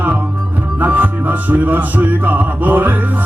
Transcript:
Na krzywa szyka, bolesna.